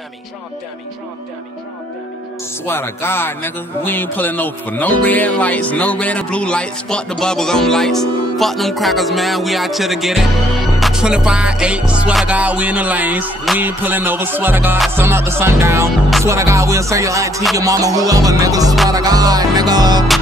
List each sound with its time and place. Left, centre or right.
2.6 s speech: centre
16.3 s music: centre